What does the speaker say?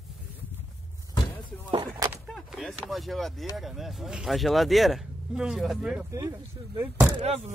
Pensa numa geladeira, né? A geladeira? Não, geladeira nem tem.